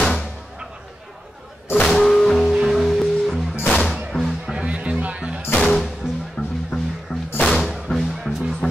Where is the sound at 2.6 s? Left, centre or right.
Centre.